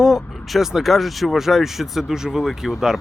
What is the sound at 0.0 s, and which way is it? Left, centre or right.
Vehicle, centre.